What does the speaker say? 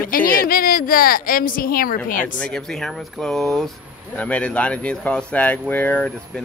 And you invented the MC Hammer pants. I used to make MC Hammer's clothes, and I made a line of jeans called Sagwear. It's been